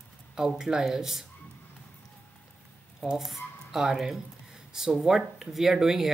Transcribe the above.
outliers of RM. So what we are doing here